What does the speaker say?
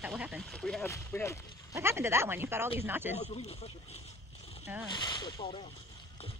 That what happened? We had. What happened to that one? You've got all these notches. I was relieving the pressure. Oh. So it fall down.